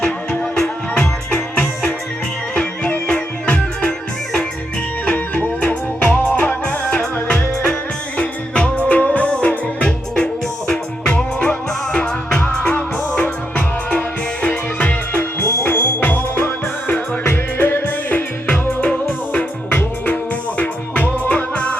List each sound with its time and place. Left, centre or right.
0.0 s music: centre
5.0 s music: left
7.3 s music: centre